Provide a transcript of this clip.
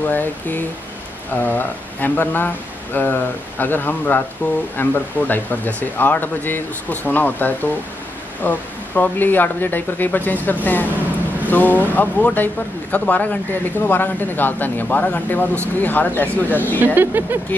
हुआ है कि एम्बर ना, अगर हम रात को एम्बर को डायपर जैसे 8 बजे उसको सोना होता है तो प्रॉब्ली 8 बजे डायपर कई बार चेंज करते हैं। तो अब वो डायपर लिखा तो 12 घंटे है, लेकिन वो 12 घंटे निकालता नहीं है। 12 घंटे बाद उसकी हालत ऐसी हो जाती है कि।